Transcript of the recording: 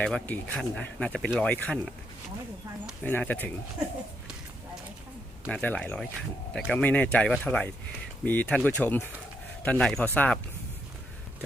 ว่ากี่ขั้นนะ น่าจะเป็นร้อยขั้นอะ อ๋อไม่ถึงพันเนาะ ไม่น่าจะถึง หลายร้อยขั้น น่าจะหลายร้อยขั้น แต่ก็ไม่แน่ใจว่าเท่าไหร่ มีท่านผู้ชมท่านไหนพอทราบ